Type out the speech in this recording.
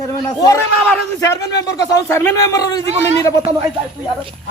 ওরে বাবা রে, তুই চেয়ারম্যান মেম্বার কথা, চেয়ারম্যান মেম্বারের জীবনে নিরাপত্তা নয়। যাই তুই আর।